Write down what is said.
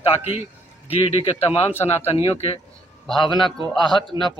ताकि गिरिडीह के तमाम सनातनियों के भावना को आहत न।